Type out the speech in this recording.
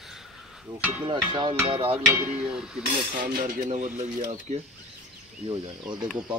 तो कितना शानदार आग लग रही है और कितना शानदार कहना मतलब ये आपके ये हो जाए। और देखो।